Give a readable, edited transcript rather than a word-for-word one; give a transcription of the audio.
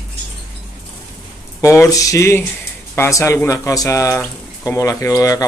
Por si pasa algunas cosas como las que os acabo.